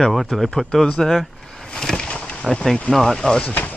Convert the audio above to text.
Yeah, what, did I put those there? I think not. Oh, this is